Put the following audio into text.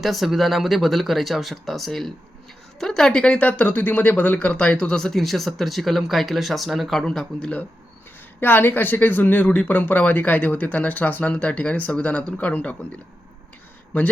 त्या संविधानामध्ये बदल करायची आवश्यकता असेल तर त्या ठिकाणी त्या तरतुदीमध्ये बदल करता येतो. जसं 370ची कलम काय केलं शासनानं? काढून टाकून दिलं. या अनेक असे काही जुने रूढी परंपरावादी कायदे होते, त्यांना शासनानं त्या ठिकाणी संविधानातून काढून टाकून दिलं. म्हणजे.